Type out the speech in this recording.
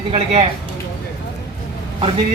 ಗಳಿಗೆ ಪ್ರತಿನಿಧಿ.